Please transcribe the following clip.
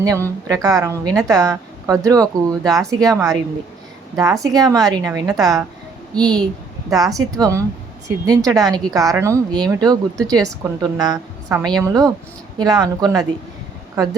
పందెం ప్రకారం వినత కద్రువకు దాసిగా మారింది. దాసిగా మారిన వినత ఈ దాసిత్వం సిద్ధించడానికి కారణం ఏమిటో గుర్తు చేసుకుంటున్న సమయంలో ఇలా అనుకున్నది.